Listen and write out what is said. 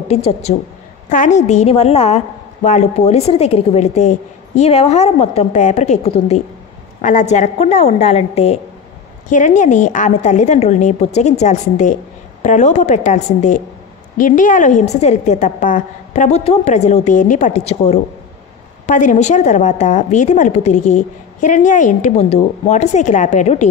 కొట్టించొచ్చు. కానీ దీనివల్ల వాళ్ళు పోలీసుల దగ్గరికి వెళితే ఈ వ్యవహారం మొత్తం పేపర్కి ఎక్కుతుంది. అలా జరగకుండా ఉండాలంటే హిరణ్యని ఆమె తల్లిదండ్రుల్ని బుజ్జగించాల్సిందే, ప్రలోభ పెట్టాల్సిందే. ఇండియాలో హింస జరిగితే తప్ప ప్రభుత్వం ప్రజలు దేన్ని పట్టించుకోరు. 10 నిమిషాల తర్వాత వీధి మలుపు తిరిగి హిరణ్య ఇంటి ముందు మోటార్ సైకిల్ ఆపాడు.